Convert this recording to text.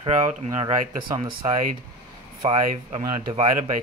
Out. I'm going to write this on the side, 5. I'm going to divide it by